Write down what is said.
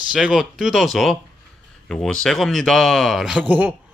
새거 뜯어서 요거 새 겁니다 라고.